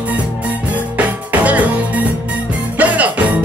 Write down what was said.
Bring it up. Bring it up.